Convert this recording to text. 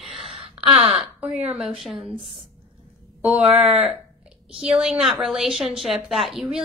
Or your emotions, or healing that relationship that you really